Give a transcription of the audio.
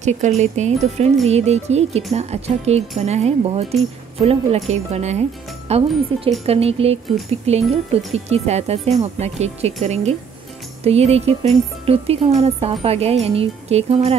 Check कर लेते हैं। तो फ्रेंड्स ये देखिए कितना अच्छा केक बना है, बहुत ही फुला फुला केक बना है। अब हम इसे चेक करने के लिए एक टूथपिक लेंगे और टूथपिक की सहायता से हम अपना केक चेक करेंगे। तो ये देखिए फ्रेंड्स, टूथपिक हमारा साफ आ गया है, यानी केक हमारा।